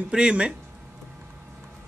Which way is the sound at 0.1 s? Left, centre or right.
Centre.